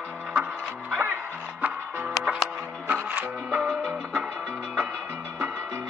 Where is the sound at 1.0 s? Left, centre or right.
Right.